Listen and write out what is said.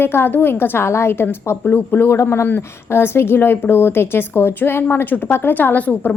కాదు, ఇంకా చాలా ఐటమ్స్, పప్పులు ఉప్పులు కూడా మనం స్విగ్గీలో ఇప్పుడు తెచ్చేసుకోవచ్చు. అండ్ మన చుట్టుపక్కల చాలా సూపర్.